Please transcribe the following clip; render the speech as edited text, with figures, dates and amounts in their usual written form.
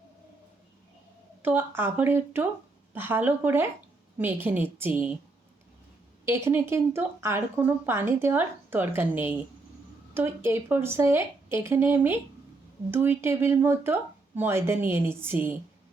তো আবার একটু ভালো করে মেখে নিচ্ছি। এখানে কিন্তু আর কোনো পানি দেওয়ার দরকার নেই। তো এই পর্যায়ে এখানে আমি 2 টেবিল মতো ময়দা নিয়ে নিচ্ছি।